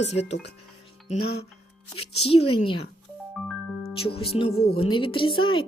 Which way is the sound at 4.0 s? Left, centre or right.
Left.